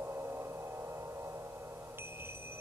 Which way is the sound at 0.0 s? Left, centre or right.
Right.